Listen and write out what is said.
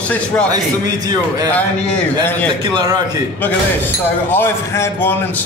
Sis Rocky. Nice to meet you. And you. And you. Tequila Rocky. Look at this. So I've had one and